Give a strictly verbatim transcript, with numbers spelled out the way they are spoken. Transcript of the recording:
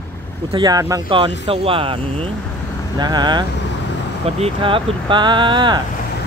อุทยานมังกรสวรรค์ นะฮะ สวัสดีครับคุณป้า